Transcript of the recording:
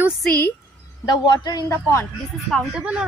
You see the water in the pond. This is countable or